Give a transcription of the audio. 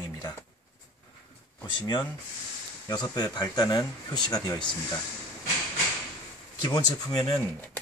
입니다. 보시면 6배 밝다는 표시가 되어 있습니다. 기본 제품에는